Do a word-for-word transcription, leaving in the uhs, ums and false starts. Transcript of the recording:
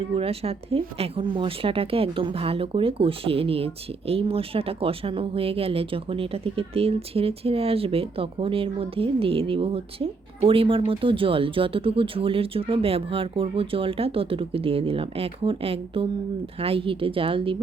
গুঁড়ার সাথে। এখন মশলাটাকে একদম ভালো করে কষিয়ে নিয়েছি। এই মশলাটা কষানো হয়ে গেলে যখন এটা থেকে তেল ছেড়ে ছেড়ে আসবে তখন এর মধ্যে দিয়ে দিব হচ্ছে পরিমাণ মতো জল। যতটুকু ঝোলের জন্য ব্যবহার করব জলটা ততটুকু দিয়ে দিলাম। এখন একদম হাই হিটে জাল দিব।